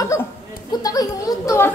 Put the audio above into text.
कुत्ता कहीं मुँह तोड़।